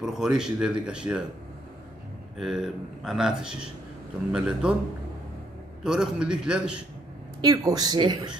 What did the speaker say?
Προχωρήσει η διαδικασία ανάθεσης των μελετών. Τώρα έχουμε 2020.